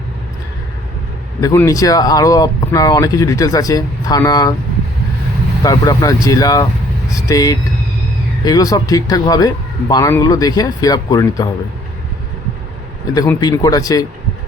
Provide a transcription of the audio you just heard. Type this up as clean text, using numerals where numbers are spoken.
দেখুন, নিচে আরও আপনার অনেক কিছু ডিটেলস আছে, থানা, তারপরে আপনার জেলা, স্টেট, এগুলো সব ঠিকঠাকভাবে বানানগুলো দেখে ফিল আপ করে নিতে হবে। দেখুন, পিনকোড আছে।